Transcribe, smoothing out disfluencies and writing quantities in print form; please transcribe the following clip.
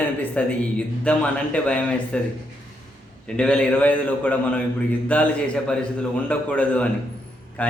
అనిపిస్తుంది. ఈ యుద్ధం అనంటే భయం వేస్తుంది. 2025లో కూడా మనం ఇప్పుడు యుద్ధాలు చేసే పరిస్థితులు ఉండకూడదు అని. కానీ.